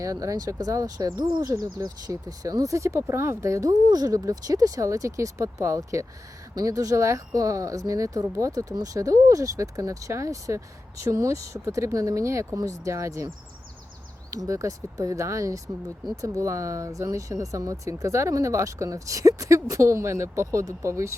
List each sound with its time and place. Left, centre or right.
0.0 s speech: right
1.4 s speech: right
3.7 s speech: right
14.3 s speech: right